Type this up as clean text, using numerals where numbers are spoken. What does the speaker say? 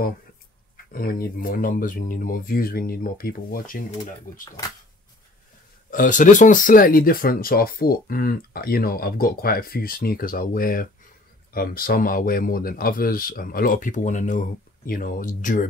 We need more numbers, we need more views, we need more people watching, all that good stuff. So this one's slightly different. So I thought, you know, I've got quite a few sneakers I wear. Some I wear more than others. A lot of people want to know, you know, durability.